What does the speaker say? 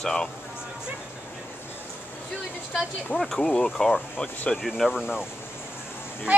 So, Julie, just touch it. What a cool little car. Like I said, you'd never know. You